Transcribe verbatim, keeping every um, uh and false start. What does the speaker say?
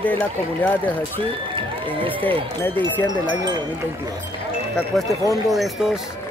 De la comunidad de Asachi en este mes de diciembre del año dos mil veintidós. Sacó este fondo de estos.